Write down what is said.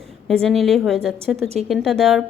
ভেজে নিলেই হয়ে যাচ্ছে। তো চিকেনটা দেওয়ার